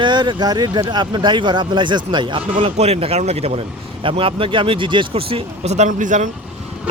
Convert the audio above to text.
গাড়ির আপনার ড্রাইভার, আপনার লাইসেন্স নাই, আপনি বলেন করেন না, কারণ না কিটা বলেন। এবং আপনাকে আমি জিজ্ঞেস করছি, আচ্ছা দাঁড়ান প্লিজ দাঁড়ান।